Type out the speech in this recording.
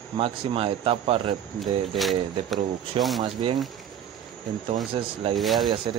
Máxima etapa de producción más bien. Entonces la idea de hacer